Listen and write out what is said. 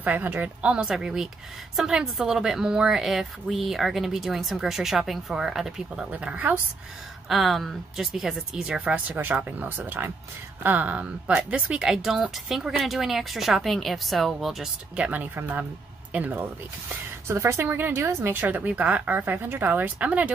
500 almost every week. Sometimes it's a little bit more if we are going to be doing some grocery shopping for other people that live in our house, just because it's easier for us to go shopping most of the time. But this week I don't think we're going to do any extra shopping. If so, we'll just get money from them in the middle of the week. So the first thing we're going to do is make sure that we've got our $500. I'm going to do